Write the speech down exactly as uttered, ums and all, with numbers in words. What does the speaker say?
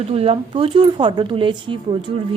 তুললাম, প্রচুর ফটো তুলেছি, প্রচুর।